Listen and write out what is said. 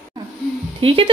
ठीक है।